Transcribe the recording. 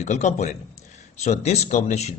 Component. So this component should